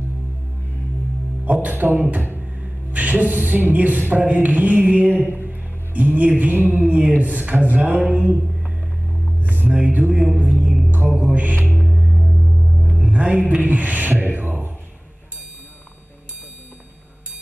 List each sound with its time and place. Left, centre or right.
1.4 s speech: right
5.5 s music: right
7.2 s speech: right
9.4 s music: right
11.9 s music: centre
13.1 s speech: right